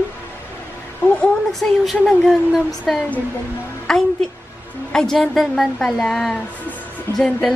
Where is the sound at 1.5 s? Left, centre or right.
Centre.